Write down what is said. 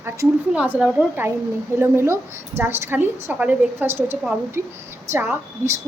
আর চুল ফুল আঁচড়ানোরও টাইম নেই, এলোমেলো জাস্ট খালি সকালে ব্রেকফাস্ট হচ্ছে পাউরুটি, চা, বিস্কুট।